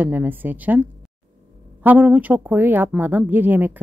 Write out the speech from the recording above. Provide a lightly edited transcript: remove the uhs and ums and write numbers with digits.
Dönmemesi için. Hamurumu çok koyu yapmadım. Bir yemek